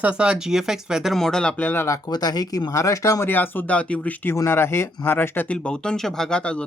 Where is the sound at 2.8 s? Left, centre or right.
Left.